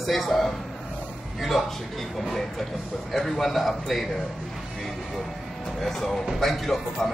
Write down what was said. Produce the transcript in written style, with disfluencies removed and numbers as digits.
Say something. You lot should keep on playing Tekken because everyone that I played there is really good. Yeah, so thank you lot for coming.